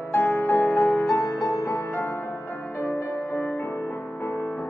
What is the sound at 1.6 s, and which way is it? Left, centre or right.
Music, left.